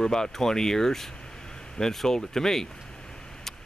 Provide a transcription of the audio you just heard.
For about 20 years, then sold it to me.